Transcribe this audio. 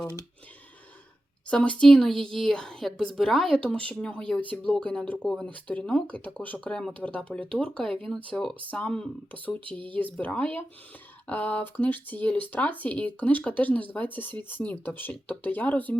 Самостійно її якби збирає, тому що в нього є оці блоки надрукованих сторінок, і також окремо тверда політурка, і він оце сам, по суті, її збирає. В книжці є ілюстрації, і книжка теж називається "Світ снів". Тобто я розумію,